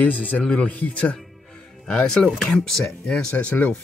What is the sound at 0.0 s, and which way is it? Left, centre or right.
A man's voice, left.